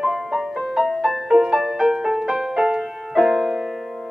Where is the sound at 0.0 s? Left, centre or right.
Centre.